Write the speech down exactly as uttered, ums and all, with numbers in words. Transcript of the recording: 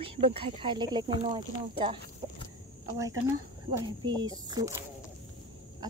เบิ่งไข่ๆเล็กๆน้อยๆพี่น้องจ้ะ เอาไว้กันนะไว้ให้พี่สุ เอา